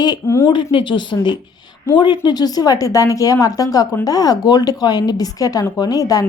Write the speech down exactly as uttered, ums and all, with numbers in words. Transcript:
మూడింటిని చూస్తుంది. మూడింటిని చూసి వాటి దానికి ఏం అర్థం కాకుండా గోల్డ్ కాయిన్ని బిస్కెట్ అనుకొని దాన్ని.